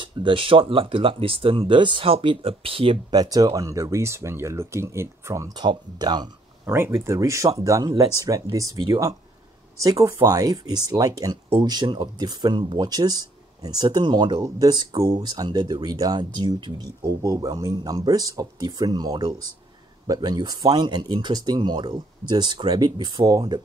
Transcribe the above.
The short lug to lug distance does help it appear better on the wrist when you're looking it from top down. Alright, with the wrist shot done, let's wrap this video up. Seiko 5 is like an ocean of different watches, and certain model does goes under the radar due to the overwhelming numbers of different models. But when you find an interesting model, just grab it before the